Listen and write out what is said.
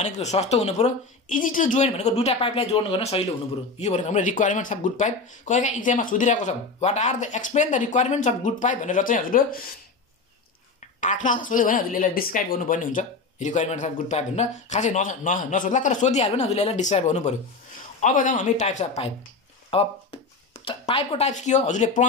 भनेको सस्तो हुनु पऱ्यो। Easy to join भनेको दुईवटा पाइपलाई जोड्नु गर्न सजिलो हुनु पऱ्यो। यो भनेको हाम्रो requirements of good pipe. कहिलेकाहीँ इक्जाममा सोधिरहेको छ, what are the explain the requirements of good pipe भनेर चाहिँ हजुरले 8 मार्क्समा सोध्यो भने हजुरले यसलाई डिस्क्राइब गर्नुपर्ने हुन्छ। Requirements of good pipe भनेर खासै नसोध्ला, तर सोधिहाल्यो भने हजुरले यसलाई डिस्क्राइब गर्नु पऱ्यो। अब जाउँ हामी types of pipe. अब पाइपको टाइप्स के हो? हजुरले।